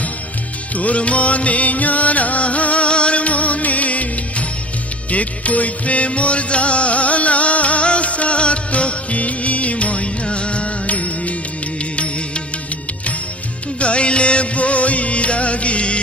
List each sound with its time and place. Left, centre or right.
0.7 s music: left
5.1 s music: left
13.7 s music: left